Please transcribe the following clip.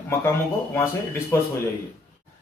मकामों को वहाँ से डिस्पर्स हो जाइए।